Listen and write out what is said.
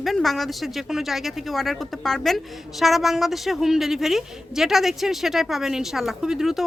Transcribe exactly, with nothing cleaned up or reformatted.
বাংলাদেশের যে কোনো জায়গা থেকে অর্ডার করতে পারবেন, সারা বাংলাদেশে হোম ডেলিভারি। যেটা দেখছেন সেটাই পাবেন ইনশাল্লাহ। খুবই দ্রুত।